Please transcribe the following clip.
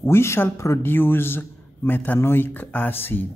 We shall produce methanoic acid.